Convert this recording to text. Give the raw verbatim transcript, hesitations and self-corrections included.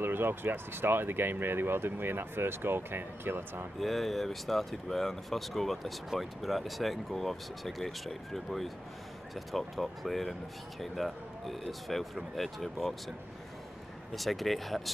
As well, because we actually started the game really well, didn't we? And that first goal came at a killer time. Yeah, yeah, we started well, and the first goal we're disappointed, but at the second goal, obviously it's a great strike for the boys. He's a top, top player, and if he kind of, it's fell from the edge of the box, and it's a great hit.